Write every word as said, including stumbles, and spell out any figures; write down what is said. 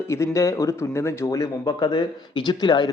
ഇതിന്റെ ഒരു തുന്നുന്ന ജോലി മുമ്പൊക്കെ അത് ഈജിപ്തിലായിരുന്നു.